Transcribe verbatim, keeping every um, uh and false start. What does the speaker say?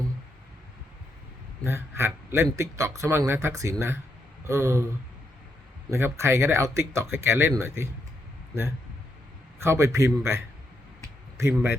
นะหัดเล่น TikTok ซะมั่งนะทักษิณนะ เออ นะครับ ใครก็ได้เอา TikTok ให้แกเล่นหน่อยสินะ เข้าไปพิมพ์ไป พิมพ์ไป